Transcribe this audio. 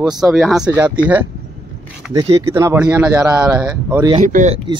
वो सब यहाँ से जाती है। देखिए कितना बढ़िया नज़ारा आ रहा है। और यहीं पे इस